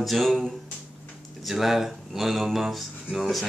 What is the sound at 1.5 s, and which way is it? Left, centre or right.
Speech, centre.